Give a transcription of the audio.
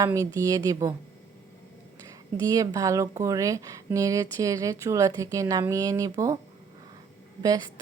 আমি দিয়ে দিব। দিয়ে ভালো করে নেড়ে চেড়ে চুলা থেকে নামিয়ে নিব। ব্যাস।